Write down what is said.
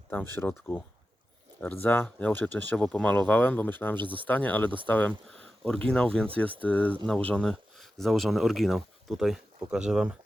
Tam w środku rdza. Ja już je częściowo pomalowałem, bo myślałem, że zostanie, ale dostałem oryginał, więc jest założony oryginał. Tutaj pokażę Wam.